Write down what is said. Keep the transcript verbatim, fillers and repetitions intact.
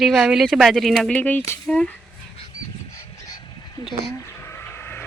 વાવેલી છે, બાજરી નગલી ગઈ છે જો.